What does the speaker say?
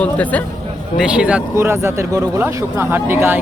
চলতেছে দেশি জাত কুরা জাতের গরুগুলা শুকনো হাড্ডি গায়ে।